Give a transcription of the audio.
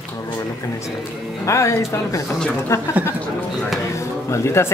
No robé lo que necesitaba. Ah, ahí está lo que necesitaba. Maldita sea.